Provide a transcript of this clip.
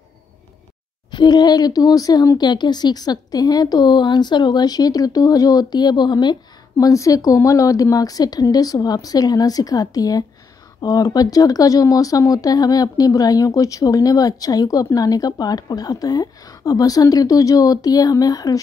फिर है ऋतुओं से हम क्या क्या सीख सकते हैं, तो आंसर होगा शीत ऋतु जो होती है वो हमें मन से कोमल और दिमाग से ठंडे स्वभाव से रहना सिखाती है। और पतझड़ का जो मौसम होता है हमें अपनी बुराइयों को छोड़ने व अच्छाई को अपनाने का पाठ पढ़ाता है। और बसंत ऋतु जो होती है हमें हर्ष।